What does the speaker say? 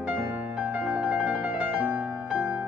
(no speech)